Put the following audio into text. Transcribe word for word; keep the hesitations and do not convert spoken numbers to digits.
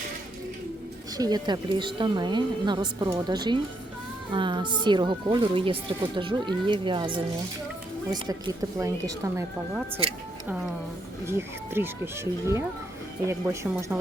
Ще є теплі штани на розпродажі з сірого кольору, є з трикотажу і є в'язані. Ось такі тепленькі штани палаццо. Їх трішки ще є. Як бачу, можна.